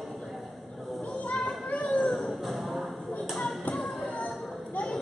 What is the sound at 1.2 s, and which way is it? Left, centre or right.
Children playing, left.